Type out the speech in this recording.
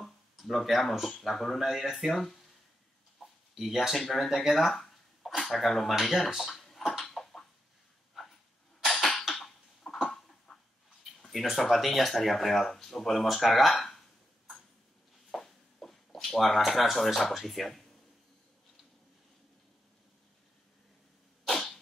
Bloqueamos la columna de dirección y ya simplemente queda sacar los manillares. Y nuestro patín ya estaría plegado. Lo podemos cargar o arrastrar sobre esa posición.